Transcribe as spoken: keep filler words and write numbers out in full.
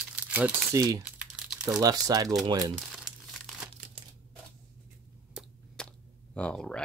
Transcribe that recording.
Let's see if the left side will win. All right.